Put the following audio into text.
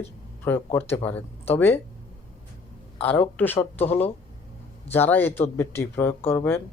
প্রয়োগ করতে পারেন। তবে আরও একটি শর্ত হলো, যারা এই তদবিরটি প্রয়োগ করবেন।